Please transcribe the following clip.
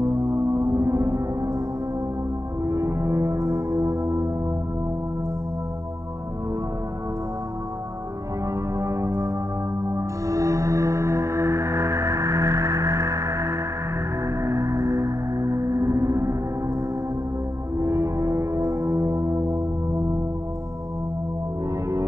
(no speech)